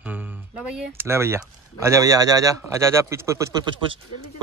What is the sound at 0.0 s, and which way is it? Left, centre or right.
Speech, centre.